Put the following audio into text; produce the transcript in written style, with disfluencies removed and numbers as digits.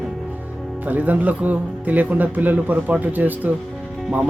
తల్లిదండ్రులకు తెలియకుండా పిల్లలు పొరపాట్లు చేస్తూ మా.